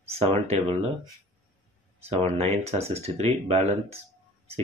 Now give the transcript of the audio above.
7 டேபிளில் 7 9 are 63, balance.